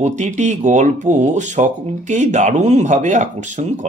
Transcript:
প্রতিটি গল্প সকলকেই দারুণভাবে আকর্ষণ করে।